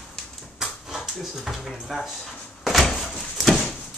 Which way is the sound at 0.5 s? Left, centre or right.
Centre.